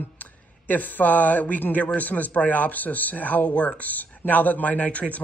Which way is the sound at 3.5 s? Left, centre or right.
Left.